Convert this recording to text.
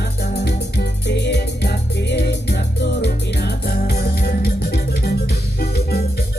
Tintak, tintak, turu kinata.